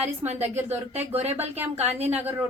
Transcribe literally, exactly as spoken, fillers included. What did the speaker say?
శారీస్ మన దగ్గర దొరుకుతాయి. గొరేబల్ క్యాంప్, గాంధీనగర్ రోడ్.